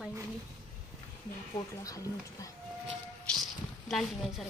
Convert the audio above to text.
Finally मेरा पोटला खाली हो चुका है। डाल दी मैंने सारे।